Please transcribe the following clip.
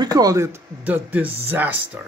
We called it the disaster.